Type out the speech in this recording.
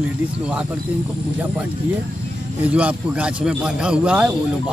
Ladies लोग आकर के इनको पूजा पाठ किए। ये जो आपको गाछ में बांधा हुआ है वो लोग।